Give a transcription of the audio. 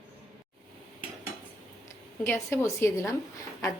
গ্যাসে বসিয়ে দিলাম। আর